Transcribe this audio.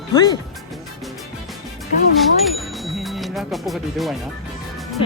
เฮ้ย 900 นี่ราคาปกติด้วยนะ。